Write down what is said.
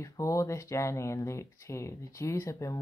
Before this journey in Luke 2, the Jews have been